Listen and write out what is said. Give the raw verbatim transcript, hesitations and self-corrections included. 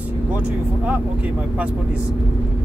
You go to your phone, ah, okay, my passport is.